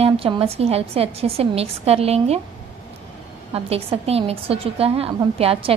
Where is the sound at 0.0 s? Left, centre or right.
Right.